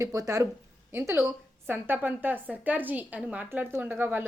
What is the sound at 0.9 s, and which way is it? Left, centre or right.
Speech, right.